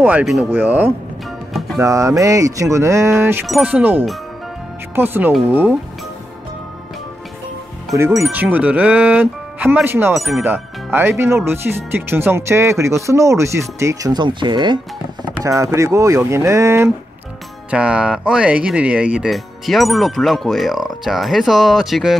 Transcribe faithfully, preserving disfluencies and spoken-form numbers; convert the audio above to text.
Albino고요. 그 다음에 이 친구는 Super Snow, Super Snow. 그리고 이 친구들은 한 마리씩 나왔습니다. Albino leucistic 준성체, 그리고 snow leucistic 준성체. 자, 그리고 여기는 자, 어, 애기들이에요, 애기들. Diablo Blanco예요. 자, 해서 지금.